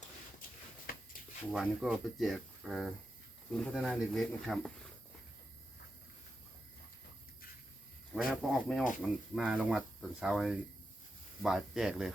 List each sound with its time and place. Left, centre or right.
1.5 s speech: centre
8.1 s speech: centre